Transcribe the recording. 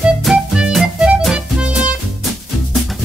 (no speech)